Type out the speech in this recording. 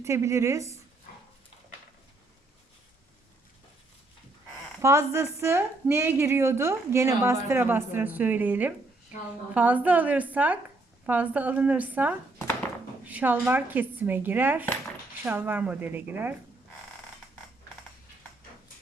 Belirtebiliriz. Fazlası neye giriyordu? Gene Şalvar bastıra bastıra söyleyelim. Fazla alırsak, fazla alınırsa şalvar kesime girer. Şalvar modele girer.